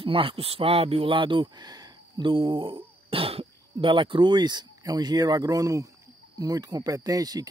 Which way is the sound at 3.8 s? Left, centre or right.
Right.